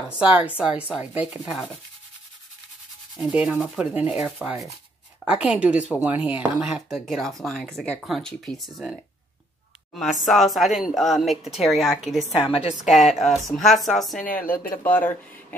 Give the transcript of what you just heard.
Sorry. Baking powder. And then I'm going to put it in the air fryer. I can't do this with one hand. I'm going to have to get offline because I got crunchy pieces in it. My sauce, I didn't make the teriyaki this time. I just got some hot sauce in there, a little bit of butter, and